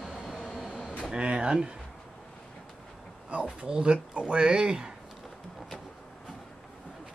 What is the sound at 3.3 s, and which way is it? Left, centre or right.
Speech, right.